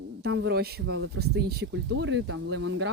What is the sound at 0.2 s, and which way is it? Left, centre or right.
Speech, right.